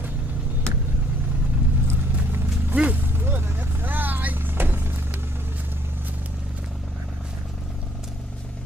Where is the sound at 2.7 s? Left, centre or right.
Right.